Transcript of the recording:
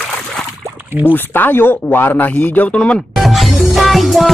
Bus Tayo warna hijau teman-teman.